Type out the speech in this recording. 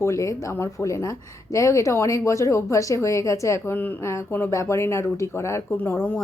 ফোলে, আমার ফোলে না। যাই হোক, এটা অনেক বছরের অভ্যাসে হয়ে গেছে, এখন কোনো ব্যাপারই না রুটি করা, আর খুব নরমও।